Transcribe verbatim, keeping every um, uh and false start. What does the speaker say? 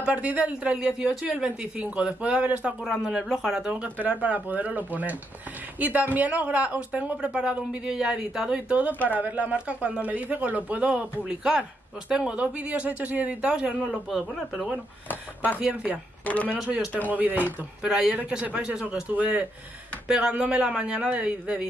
A partir del entre el dieciocho y el veinticinco, después de haber estado currando en el blog, ahora tengo que esperar para poderoslo poner. Y también os, os tengo preparado un vídeo ya editado y todo para ver la marca cuando me dice que os lo puedo publicar. Os tengo dos vídeos hechos y editados y aún no los puedo poner, pero bueno, paciencia. Por lo menos hoy os tengo videíto. Pero ayer que sepáis eso, que estuve pegándome la mañana de, de